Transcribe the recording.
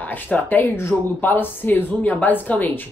A estratégia de jogo do Palace se resume a basicamente